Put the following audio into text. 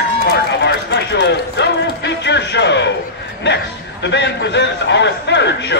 Part of our special double feature show. Next, the band presents our third show.